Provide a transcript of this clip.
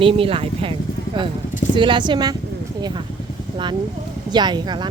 นี่มีหลายแผงเออซื้อแล้วใช่ไหมนี่ค่ะ ร้านใหญ่ค่ะร้าน